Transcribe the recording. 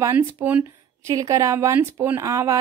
1 spoon జీలకర్ర, 1 spoon ఆవాలు.